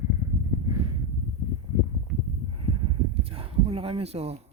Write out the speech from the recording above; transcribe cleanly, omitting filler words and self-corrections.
자, 올라가면서.